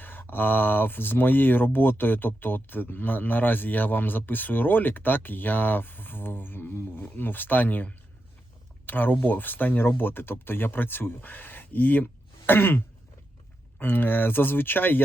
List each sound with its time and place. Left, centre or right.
0.0 s speech: left
8.9 s speech: left